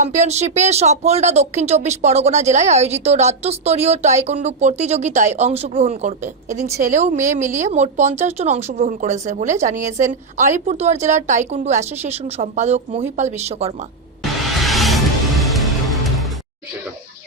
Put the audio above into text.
চ্যাম্পিয়নশিপে সফলরা দক্ষিণ 24 পরগনা জেলায় আয়োজিত রাজ্যস্তরীয় টাইকোন্ডো প্রতিযোগিতায় অংশগ্রহণ করবে। এদিন ছেলে ও মেয়ে মিলিয়ে মোট 50 জন অংশগ্রহণ করেছে বলে জানিয়েছেন আলিপুরদুয়ার জেলার টাইকোন্ডো অ্যাসোসিয়েশন সম্পাদক মহিপাল বিশ্বকর্মা। বিষয়টা।